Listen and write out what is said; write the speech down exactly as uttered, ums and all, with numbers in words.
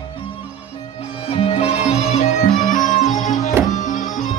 (no speech)